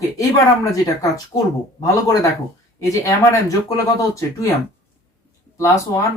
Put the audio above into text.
এবার আমরা যেটা কাজ করব, ভালো করে দেখো, এই যে M R M যোগ করলে কত হচ্ছে? 2m plus 1।